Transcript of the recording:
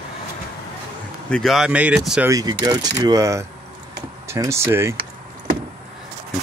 The guy made it so you could go to Tennessee and